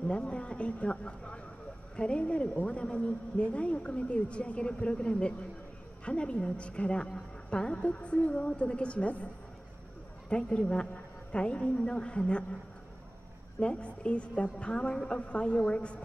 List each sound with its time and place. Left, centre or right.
0.3 s speech: left
10.3 s speech: left
13.6 s speech: left